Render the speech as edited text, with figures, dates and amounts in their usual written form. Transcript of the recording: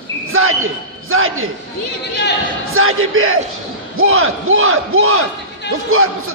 Сзади! Сзади! Сзади бей! Вот, вот, вот! Ну в корпус!